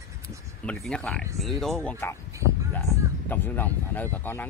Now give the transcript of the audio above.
Mình chỉ nhắc lại những yếu tố quan trọng là trồng xuyên ròng là nơi phải có nắng.